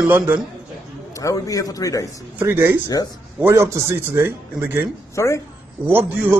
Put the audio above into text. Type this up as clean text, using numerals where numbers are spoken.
In London? I will be here for 3 days. 3 days? Yes. What are you up to see today in the game? Sorry? What do you hope?